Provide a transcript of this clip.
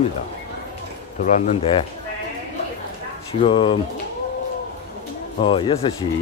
들어왔는데 지금 6시.